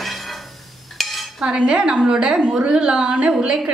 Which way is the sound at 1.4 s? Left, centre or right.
Centre.